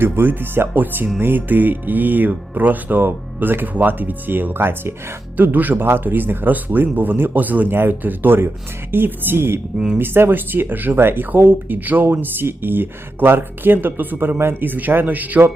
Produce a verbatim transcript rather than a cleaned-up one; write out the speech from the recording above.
Подивитися, оцінити і просто закайфувати від цієї локації. Тут дуже багато різних рослин, бо вони озеленяють територію. І в цій місцевості живе і Хоуп, і Джонсі, і Кларк Кент, тобто Супермен, і, звичайно, що.